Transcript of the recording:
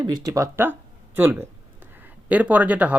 বৃষ্টিপাতটা চলবে। এরপরে যেটা হবে।